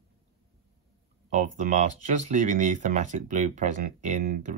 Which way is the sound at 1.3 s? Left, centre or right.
Right.